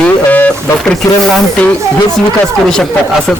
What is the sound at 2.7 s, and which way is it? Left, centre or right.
Speech, centre.